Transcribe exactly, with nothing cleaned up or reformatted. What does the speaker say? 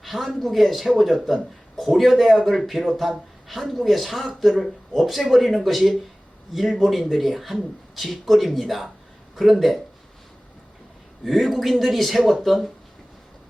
한국에 세워졌던 고려대학을 비롯한 한국의 사학들을 없애버리는 것이 일본인들이 한 짓거리입니다. 그런데 외국인들이 세웠던